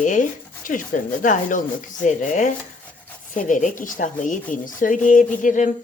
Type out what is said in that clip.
Çocuklarım da dahil olmak üzere severek iştahla yediğini söyleyebilirim.